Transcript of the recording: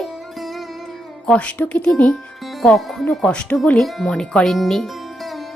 কষ্টকে তিনি কখনো কষ্ট বলে মনে করেননি।